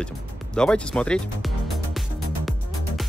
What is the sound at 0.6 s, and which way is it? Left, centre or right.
Music, centre.